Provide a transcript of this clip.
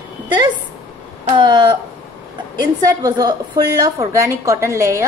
This insert was full of organic cotton layer.